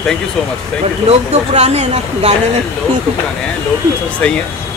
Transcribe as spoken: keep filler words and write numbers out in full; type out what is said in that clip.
Thank you so much, thank you. लोग तो पुराने हैं ना गाने में। लोग तो पुराने हैं, लोग तो सब सही हैं।